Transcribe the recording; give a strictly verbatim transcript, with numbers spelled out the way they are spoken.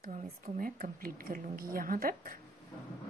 तो हम इसको मैं कंप्लीट कर लूँगी यहाँ तक।